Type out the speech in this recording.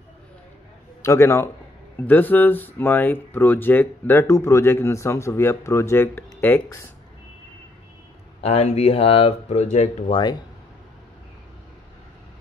Okay, now this is my project. There are two projects in the sum. So we have project X and we have project Y.